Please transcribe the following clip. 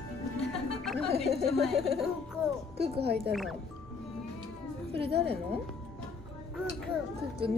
クク履いたの。それ誰の？クク。クク。